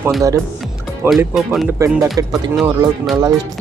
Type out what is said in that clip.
வந்தார். Ollie Pope and Ben Duckett பார்த்திங்கன்னா ஓரளவுக்கு நல்லாவே.